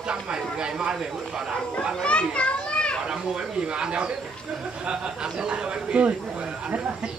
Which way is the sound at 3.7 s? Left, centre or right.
Right.